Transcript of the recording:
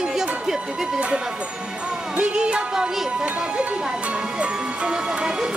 よくピュッピュッピュッピュ出てます。右横に杯があります。その杯。